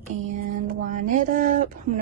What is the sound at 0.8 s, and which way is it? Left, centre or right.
Speech, centre.